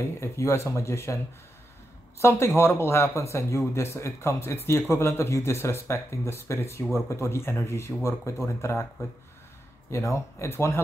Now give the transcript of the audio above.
If you as a magician, something horrible happens and it's the equivalent of you disrespecting the spirits you work with or the energies you work with or interact with. You know, it's one hell.